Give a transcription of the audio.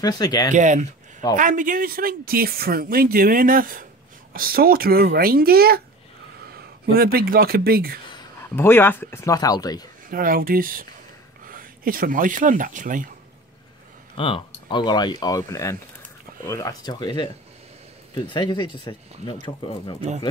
Christmas again. Again. Oh. And we're doing something different. We're doing a sort of a reindeer. With a big, like a big... Before you ask, it's not Aldi. Not Aldi's. It's from Iceland, actually. Oh. Oh, well, I'll open it then. What actually chocolate is it? Does it say? Does it just say milk chocolate or milk chocolate?